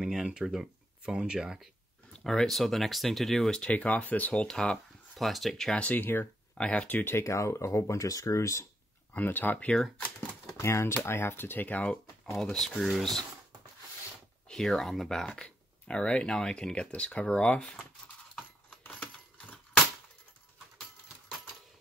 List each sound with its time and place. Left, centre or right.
0.0 s speech: centre
2.2 s speech: centre
3.6 s speech: left
5.1 s speech: centre
5.8 s speech: left
6.6 s speech: left
7.2 s speech: left
9.1 s speech: left
10.6 s speech: left
11.1 s speech: left
12.4 s speech: centre
14.5 s speech: centre